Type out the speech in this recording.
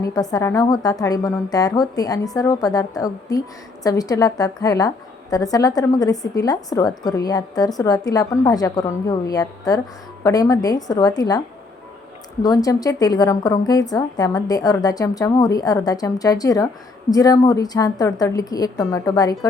आणि पसारा न होता थाळी बनवून तयार होते आणि सर्व पदार्थ अगदी चविष्ट लागतात खायला. तर चला तर मग रेसिपीला सुरुवात करूयात. तर सुरुवातीला आपण भाज्या करून घेऊयात. तर कढईमध्ये सुरुवातीला 2 चमचे तेल गरम करून घ्यायचं. त्यामध्ये अर्धा चमचा मोहरी, अर्धा चमचा जिरं, जिरं मोहरी छान तडतडली की एक टोमॅटो बारीक.